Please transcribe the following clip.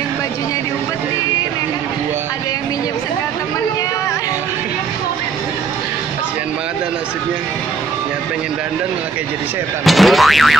Yang bajunya diumpetin, ya kan? Dibuang. Ada yang minjem sendal temennya. Kasihan banget dah nasibnya. Niat pengen dandan malah kayak jadi setan.